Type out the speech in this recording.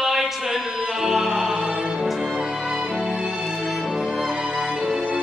Land.